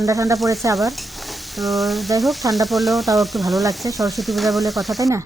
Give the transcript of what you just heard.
ঠান্ডা ঠান্ডা পড়েছে আবার। তো যাই হোক, ঠান্ডা পড়লেও তাও একটু ভালো লাগছে, সরস্বতী পূজা বলে কথা, তাই না?